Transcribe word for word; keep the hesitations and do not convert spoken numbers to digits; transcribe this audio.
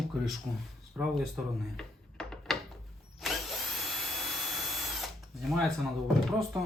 Кришку з правої сторони. Знімається вона доволі просто.